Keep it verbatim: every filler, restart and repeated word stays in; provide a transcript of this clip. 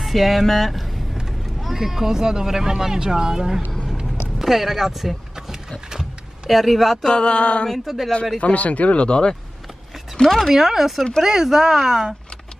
Insieme che cosa dovremo mangiare. Ok ragazzi, è arrivato il momento della verità. Fammi sentire l'odore. No, rovinare la sorpresa.